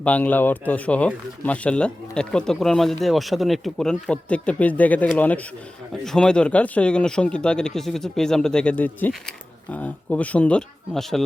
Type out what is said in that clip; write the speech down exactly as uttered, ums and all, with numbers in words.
বাংলা অর্থ সহ মাশাআল্লাহ। এক কথা কোরআন মাজিদে অসাধারণ একটি কোরআন। প্রত্যেকটা পেজ দেখাতে গেলে অনেক সময় দরকার, সেই জন্য সংক্ষিপ্ত আকারে কিছু কিছু পেজ আমরা দেখে দিচ্ছি। খুবই সুন্দর মাশাআল্লাহ।